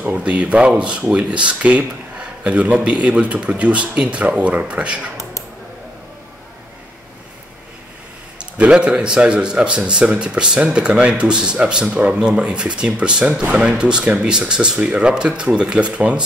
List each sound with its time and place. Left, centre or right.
0.0 s speech: centre
8.5 s speech: centre